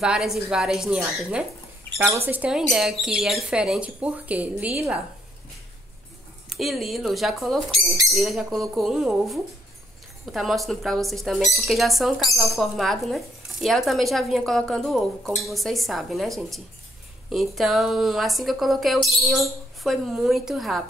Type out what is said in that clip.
Várias e várias ninhadas, né? Pra vocês terem uma ideia que é diferente, porque Lila e Lilo já colocou. Lila já colocou um ovo. Vou estar mostrando pra vocês também, porque já são um casal formado, né? E ela também já vinha colocando ovo, como vocês sabem, né, gente? Então, assim que eu coloquei o ninho, foi muito rápido.